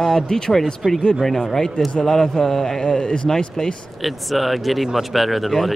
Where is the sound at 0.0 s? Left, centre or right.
Centre.